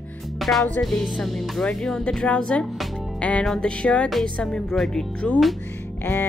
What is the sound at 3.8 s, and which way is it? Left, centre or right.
Speech, centre.